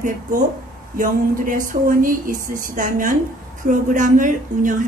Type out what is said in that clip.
뵙고 영웅들의 소원이 있으시다면 프로그램을 운영합니다.